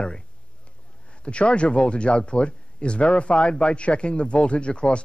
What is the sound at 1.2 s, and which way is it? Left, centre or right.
Speech, left.